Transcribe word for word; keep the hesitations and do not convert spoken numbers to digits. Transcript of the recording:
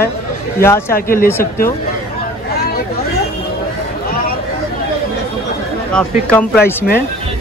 यहाँ से आके ले सकते हो, काफ़ी कम प्राइस में।